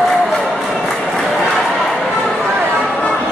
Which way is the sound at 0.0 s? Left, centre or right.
Centre.